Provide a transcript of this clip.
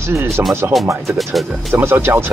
是什么时候买这个车子？什么时候交车？